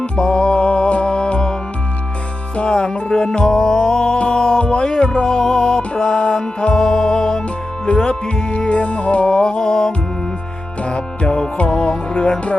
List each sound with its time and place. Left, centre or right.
0.0 s music: left
2.6 s music: left
8.0 s music: left
10.8 s music: left